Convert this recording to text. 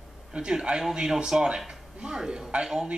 No, dude, I only know Sonic. Mario. I only